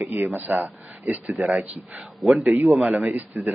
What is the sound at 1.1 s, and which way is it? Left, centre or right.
A man's voice, centre.